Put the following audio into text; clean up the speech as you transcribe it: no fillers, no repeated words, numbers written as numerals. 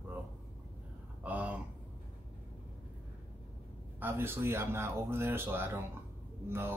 Bro. Obviously, I'm not over there, so I don't know.